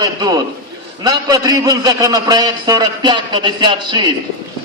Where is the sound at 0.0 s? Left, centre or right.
Centre.